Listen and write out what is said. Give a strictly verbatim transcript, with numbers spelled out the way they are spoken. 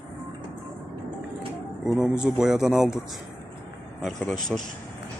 Uno'muzu boyadan aldık arkadaşlar.